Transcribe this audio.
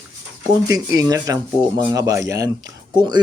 Konting ingat lang po, mga kabayan. Kung